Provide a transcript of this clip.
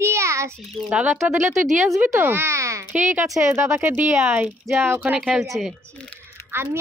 দিয়ে আসবো। দাদারটা দিলে তুই দিয়ে আসবি তো? হ্যাঁ। ঠিক আছে, দাদাকে দিয়ে আয়, যা ওখানে খেলছে। আমি।